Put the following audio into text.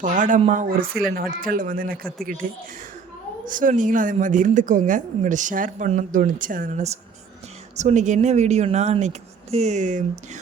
பாடமாக ஒரு சில நாட்களில் வந்து நான் கற்றுக்கிட்டேன். ஸோ நீங்களும் அதே மாதிரி இருந்துக்கோங்க. உங்கள்கிட்ட ஷேர் பண்ணணும்னு தோணுச்சு, அதனால் சொன்னேன். ஸோ இன்றைக்கி என்ன வீடியோனா, இன்றைக்கி வந்து